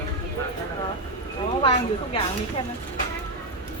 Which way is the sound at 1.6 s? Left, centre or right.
Left.